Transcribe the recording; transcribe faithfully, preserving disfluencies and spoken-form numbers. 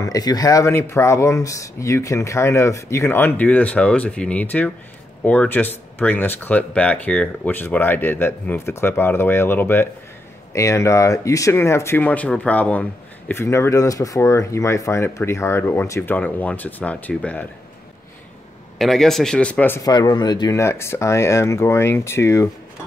If you have any problems, you can kind of, you can undo this hose if you need to, or just bring this clip back here, which is what I did, that moved the clip out of the way a little bit. And uh, you shouldn't have too much of a problem. If you've never done this before, you might find it pretty hard, but once you've done it once, it's not too bad. And I guess I should have specified what I'm gonna do next. I am going to